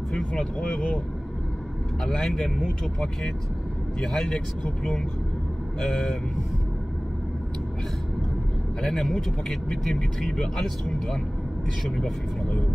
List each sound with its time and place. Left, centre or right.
0.1 s speech: centre
2.0 s speech: centre
8.8 s speech: centre